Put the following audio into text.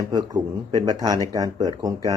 อำเภอขลุง เป็นประธานในการเปิดโครงกา